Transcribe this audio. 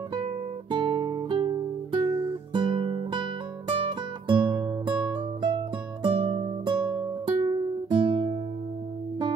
(no speech)